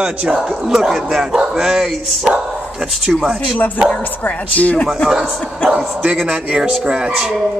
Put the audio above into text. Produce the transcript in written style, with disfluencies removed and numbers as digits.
Look at that face. That's too much. He loves an ear scratch. Too much. Oh, he's digging that ear scratch.